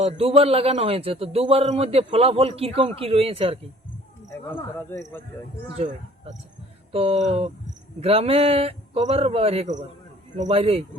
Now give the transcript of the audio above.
দুবার লাগানো হয়েছে, তো দুবারের মধ্যে ফলাফল কিরকম কি রয়েছে আর কি? একবার পরাজয়, একবার জয়। জয়। আচ্ছা, তো গ্রামে কবার, বাইরে কবার? না বাইরে?